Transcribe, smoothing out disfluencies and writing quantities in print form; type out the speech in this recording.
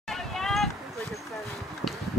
Seems like it's been.